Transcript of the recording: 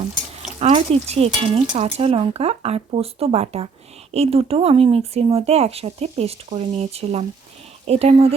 আর দিচ্ছি এখানে কাঁচা লঙ্কা আর পোস্ত বাটা, এই দুটো আমি মিক্সির মধ্যে একসাথে পেস্ট করে নিয়েছিলাম। এটার মধ্যে।